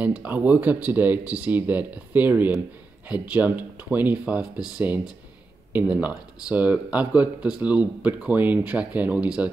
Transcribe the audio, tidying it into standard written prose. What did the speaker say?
And I woke up today to see that Ethereum had jumped 25% in the night. So I've got this little Bitcoin tracker and all these other